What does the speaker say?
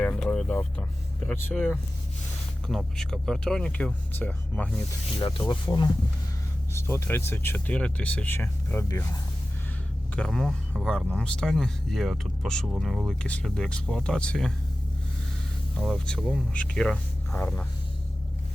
Android Auto працює. Кнопочка парктроніків, це магніт для телефону. 134 тисячі пробігу. Кермо в гарному стані. Є тут по шву невеликі сліди експлуатації, але в цілому шкіра гарна.